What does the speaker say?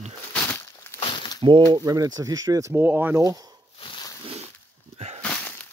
More remnants of history. It's more iron ore.